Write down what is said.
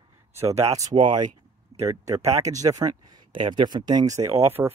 So that's why they're packaged different. They have different things they offer.